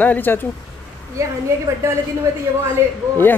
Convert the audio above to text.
अली चाचू ये हानिया के बर्थडे वाले दिन हुए थे, ये वो वाले, वो ये।